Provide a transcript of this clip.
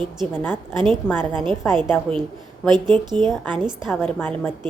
जीवनात अनेक मार्गाने फायदा होईल. वैद्यकीय आणि स्थावर मालमत्ते.